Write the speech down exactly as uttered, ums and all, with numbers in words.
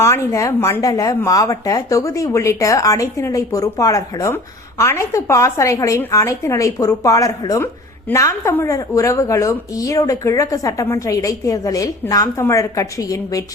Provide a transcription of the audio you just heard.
மாநில, மண்டல, மாவட்ட, தொகுதி உள்ளிட்ட அனைத்து நிலை பொறுப்பாளர்களும், அனைத்து பாசறைகளின் அனைத்து நிலை பொறுப்பாளர்களும், நாம் தமிழர் உறவுகளும் ஈரோடு கிழக்கு சட்டமன்ற இடைத்தேர்தலில் நாம் தமிழர் கட்சியின் வெற்றி.